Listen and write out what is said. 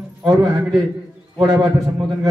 अरू हामीले वडाबाट सम्बोधन।